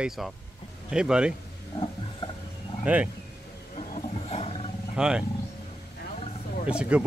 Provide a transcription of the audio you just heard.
Face off. Hey, buddy. Hey. Hi. It's a good